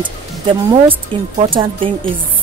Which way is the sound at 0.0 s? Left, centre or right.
Right.